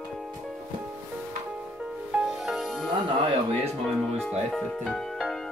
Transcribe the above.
Nein, nein, aber jedes Mal, wenn wir uns treffen, dann.